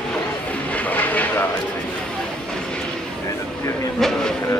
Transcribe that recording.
Une terrible.